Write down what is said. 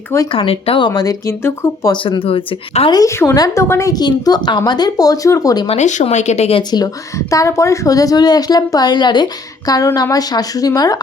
ওই কানেরটাও আমাদের কিন্তু খুব পছন্দ হয়েছে। আর এই সোনার দোকানে কিন্তু আমাদের প্রচুর পরিমাণে সময় কেটে গেছিলো। তারপরে সোজা চলে আসলাম পার্লারে, কারণ আমার শাশুড়ি মার।